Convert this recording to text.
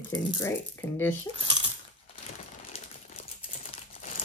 It's in great condition.